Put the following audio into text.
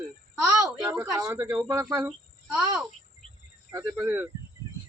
તો હવ એવું કરશું. આપણે ખાવાનું તો કેવું પડે પાછું. હવ. હા, તે પછી.